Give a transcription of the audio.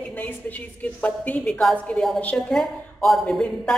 नई स्पीशीज की उत्पत्ति विकास के लिए आवश्यक है और विभिन्नता।